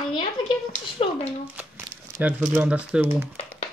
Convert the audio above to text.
Ja takie to coś lubię, no. Jak wygląda z tyłu.